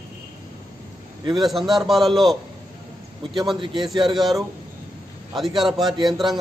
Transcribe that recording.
వివిధ సందర్భాలలో ముఖ్యమంత్రి కేసీఆర్ గారు, అధికార పార్టీ యంత్రాంగం.